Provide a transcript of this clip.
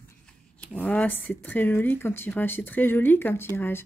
Oh, c'est très joli comme tirage, c'est très joli comme tirage.